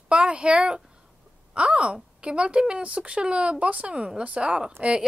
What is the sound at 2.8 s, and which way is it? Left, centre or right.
A woman's voice, right.